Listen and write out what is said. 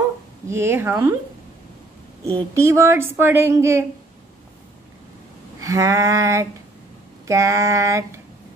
ये हम 80 वर्ड्स पढ़ेंगे। Hat, cat.